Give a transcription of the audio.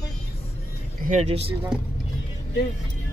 Here, just see that.